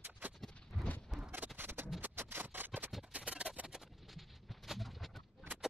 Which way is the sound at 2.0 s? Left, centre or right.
Right.